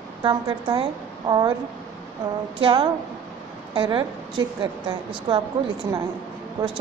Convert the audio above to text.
काम करता है और क्या एरर चेक करता है, इसको आपको लिखना है। क्वेश्चन।